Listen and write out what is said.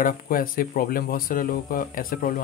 अगर आपको ऐसे प्रॉब्लम, बहुत सारे लोगों का ऐसे प्रॉब्लम।